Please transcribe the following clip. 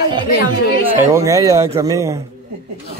Según ella, ex amiga.